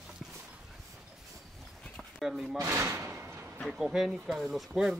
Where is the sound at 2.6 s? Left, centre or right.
Right.